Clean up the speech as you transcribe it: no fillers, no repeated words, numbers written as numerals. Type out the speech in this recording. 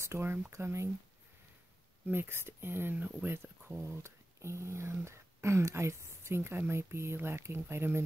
Storm coming mixed in with a cold, and I think I might be lacking vitamin.